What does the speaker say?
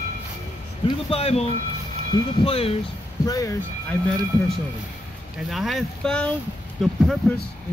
Through the Bible, through the prayers, I met him personally. And I have found the purpose.